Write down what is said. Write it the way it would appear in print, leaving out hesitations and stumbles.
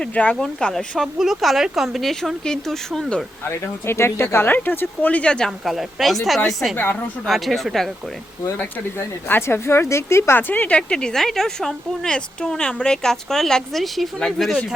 Dragon colour, সবগুলো colour combination কিন্তু সুন্দর। আর এটা হচ্ছে এটা একটা কালার, এটা হচ্ছে কলিজা জাম কালার। প্রাইস থাকবে সেম 1800 টাকা করে। তো একটা ডিজাইন এটা। আচ্ছা ভিউয়ার্স, দেখতেই পাচ্ছেন এটা একটা ডিজাইন, এটাও সম্পূর্ণ স্টোন আমরা কাজ করা, লাক্সারি শিফনের ভিতরে।